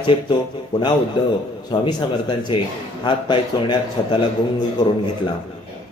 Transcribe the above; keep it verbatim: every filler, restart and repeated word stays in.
चेपतो. पुन्हा उद्धव स्वामी समर्थांचे हातपाय चोळण्यात स्वतःला गुंग करून घेतला.